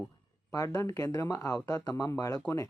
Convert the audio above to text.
પાટદાન કેન્દ્રમાં આવતા તમામ બાળકોને.